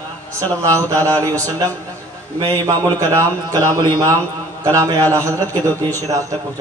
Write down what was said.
सल्लल्लाहु ताला अलैहि वसल्लम। मैं इमामुल कलाम, कलामुल इमाम, कलाम आला हज़रत के दो तीन शेर आप तक पहुँचा।